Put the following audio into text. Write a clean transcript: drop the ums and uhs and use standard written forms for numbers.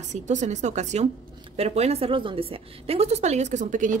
Vasitos en esta ocasión, pero pueden hacerlos donde sea. Tengo estos palillos que son pequeñitos.